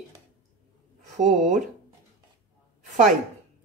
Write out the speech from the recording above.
4, 5।